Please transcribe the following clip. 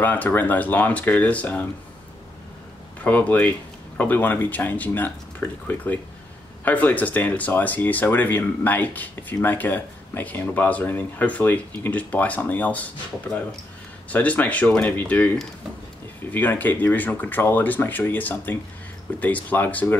I don't have to rent those Lime scooters. Probably want to be changing that pretty quickly. Hopefully it's a standard size here, so whatever you make, if you make handlebars or anything, hopefully you can just buy something else, swap it over. So just make sure whenever you do, if you're going to keep the original controller, just make sure you get something with these plugs. So we've got